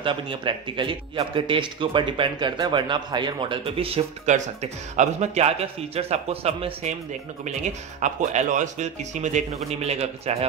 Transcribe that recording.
भी नहीं है प्रैक्टिकली, ये आपके टेस्ट के ऊपर डिपेंड करता है, वरना आप हायर मॉडल पे भी शिफ्ट कर सकते हैं। अब इसमें क्या क्या फीचर्स आपको सब में सेम देखने को मिलेंगे। आपको एलॉयस व्हील किसी में देखने को नहीं मिलेगा, चाहे।